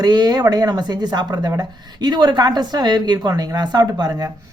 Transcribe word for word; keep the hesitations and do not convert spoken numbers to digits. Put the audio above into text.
ஒரே வடையை நம்ம செஞ்சு சாப்பிட்றத விட இது ஒரு கான்ட்ராஸ்டாக இருக்கும் இல்லைங்களா? சாப்பிட்டு பாருங்கள்.